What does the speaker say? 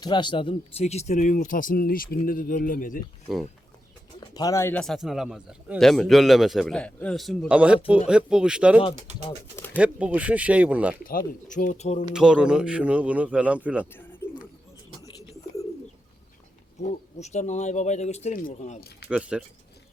Tıraşladım. 8 tane yumurtasının hiçbirinde de döllemedi. Hı. Parayla satın alamazlar. Değil mi? Ölsün. Döllemese bile. He, ölsün burada. Ama hep bu kuşların Tabii. hep bu kuşun şeyi bunlar. Tabii. Çoğu torunu. Torunu, şunu bunu falan filan. Bu kuşların anayı babayı da göstereyim mi Orhan abi? Göster.